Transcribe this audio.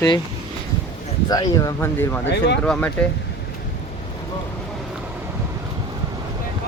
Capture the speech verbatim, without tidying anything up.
જઈએ હવે મંદિરમાં દર્શન કરવા માટે.